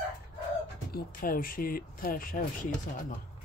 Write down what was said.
Muab thaij ua si, thaij saib ua si xwb no.